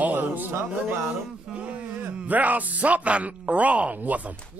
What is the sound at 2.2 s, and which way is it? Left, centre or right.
Speech, right.